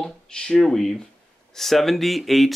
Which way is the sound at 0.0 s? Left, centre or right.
Centre.